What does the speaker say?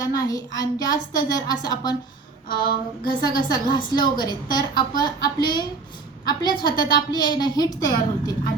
नाही. आणि जास्त जर असं आपण घसा घसा घासलं वगैरे तर आपण आपल्याच हातात आपली आहे ना हीट तयार होते. आणि.